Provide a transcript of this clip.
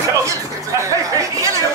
He killing.